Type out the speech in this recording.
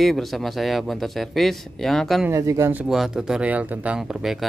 Bersama saya Bontot Service yang akan menyajikan sebuah tutorial tentang perbaikan.